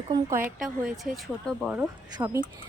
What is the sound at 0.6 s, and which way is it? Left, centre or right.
A woman's voice, centre.